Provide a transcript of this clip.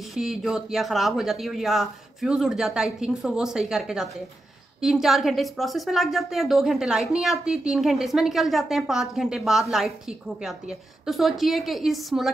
जो होती है ख़राब हो जाती है या फ्यूज़ उड़ जाता है, I think so वो सही करके जाते हैं। 3-4 घंटे इस प्रोसेस में लग जाते हैं, 2 घंटे लाइट नहीं आती, 3 घंटे इसमें निकल जाते हैं, 5 घंटे बाद लाइट ठीक होके आती है। तो सोचिए कि इस मुल्क।